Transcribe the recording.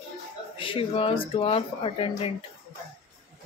Shiva's dwarf attendant.